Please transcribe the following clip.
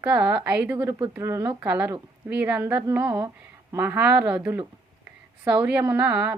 ఐదుగురు పుత్రులను కలరు. వీరందరును మహారథులు. శౌర్యమున.